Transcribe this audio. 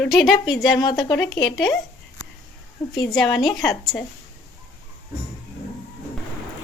রুটিটা পিৎজার মতো করে কেটে পিৎজা বানিয়ে খাচ্ছে।